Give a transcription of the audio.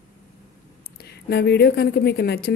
నా వీడియో కనుక మీకు నచ్చిన